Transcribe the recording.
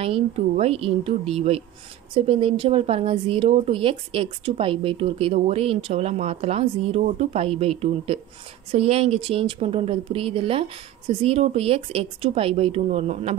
Sin 2y into dy. So இப்போ இந்த interval பாருங்கள், 0 to x, x to pi by 2 இருக்குது. இதை ஒரே இன்டர்வலாக மாற்றலாம், 0 to by by 2ன்ட்டு. So ஏன் இங்கே change பண்ணுறோன்றது புரியுதில்ல? So 0 to x, x to pi by 2ன்னு வரணும். நம்ம.